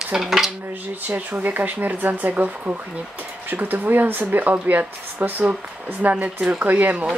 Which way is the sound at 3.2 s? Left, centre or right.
Right.